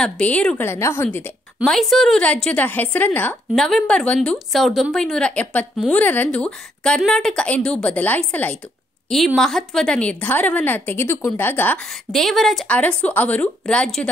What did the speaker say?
ಬೇರುಗಳನ್ನು ಹೊಂದಿದೆ. ಮೈಸೂರು ರಾಜ್ಯದ ಹೆಸರನ್ನ ನವೆಂಬರ್ 1, 1973ರಂದು ಕರ್ನಾಟಕ ಎಂದು ಬದಲಾಯಿಸಲಾಯಿತು. ಈ ಮಹತ್ವದ ನಿರ್ಧಾರವನ್ನು ತೆಗೆದುಕೊಂಡಾಗ ದೇವರಾಜ್ ಅರಸು ಅವರು ರಾಜ್ಯದ